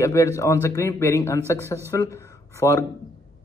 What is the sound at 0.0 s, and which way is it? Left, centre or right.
A man's voice, centre.